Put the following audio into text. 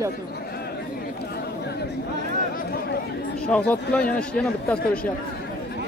Shahzod bilan yana bittasi kurashyapti.